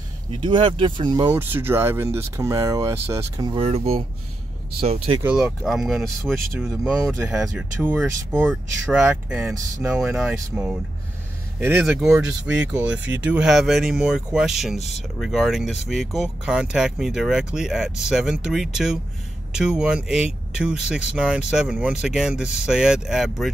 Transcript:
You do have different modes to drive in this Camaro SS convertible. So take a look. I'm going to switch through the modes. It has your tour, sport, track, and snow and ice mode. It is a gorgeous vehicle. If you do have any more questions regarding this vehicle, contact me directly at 732-218-2697. Once again, this is Syed at Bridge.